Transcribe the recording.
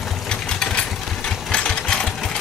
(no speech)